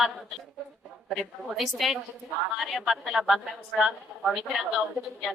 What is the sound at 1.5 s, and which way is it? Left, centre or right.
A woman's voice, centre.